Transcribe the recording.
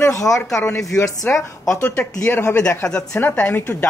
হওয়ার কারণে ভিউয়ার্সরা অতটা ক্লিয়ারভাবে দেখা যাচ্ছে না, তাই আমি একটু।